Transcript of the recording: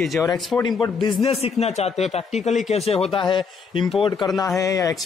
और export import business सीखना चाहते हैं, प्रैक्टिकली कैसे होता है, इंपोर्ट करना है या।